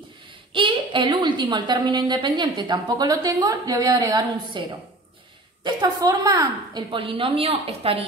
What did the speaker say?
Y el último, el término independiente, tampoco lo tengo, le voy a agregar un 0. De esta forma, el polinomio estaría.